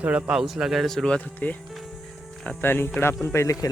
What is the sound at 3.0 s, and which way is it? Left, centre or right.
Speech, left.